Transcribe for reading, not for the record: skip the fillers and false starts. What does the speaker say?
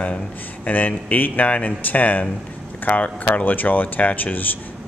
And then 8, 9, and 10, the cartilage all attaches.